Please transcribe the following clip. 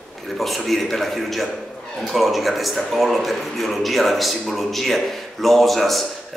Che le posso dire per la chirurgia oncologica testa-collo, per l'audiologia, la vestibologia, l'OSAS,